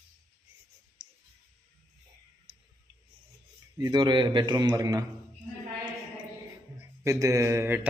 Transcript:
இது ஒரு bedroom வருங்கண்ணா. With.